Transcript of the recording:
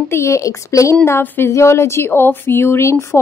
Explain the physiology of urine.